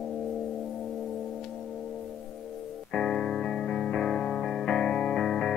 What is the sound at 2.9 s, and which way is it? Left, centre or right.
Music, left.